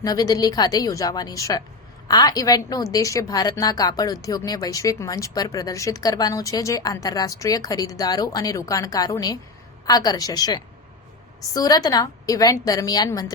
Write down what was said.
નવી દિલ્હી ખાતે યોજાવાની છે. આ ઇવેન્ટનો ઉદ્દેશ્ય ભારતના કાપડ ઉદ્યોગને વૈશ્વિક મંચ પર પ્રદર્શિત કરવાનો છે, જે આંતરરાષ્ટ્રીય ખરીદદારો અને રોકાણકારોને આકર્ષશે. સુરતના ઇવેન્ટ દરમિયાન મંત્રી.